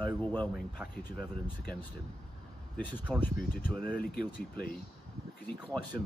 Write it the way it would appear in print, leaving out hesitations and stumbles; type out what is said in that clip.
Overwhelming package of evidence against him. This has contributed to an early guilty plea because he quite simply